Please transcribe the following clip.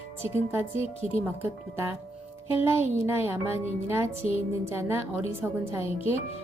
지금까지 길이 막혔도다. 헬라인이나 야만인이나 지혜 있는 자나 어리석은 자에게.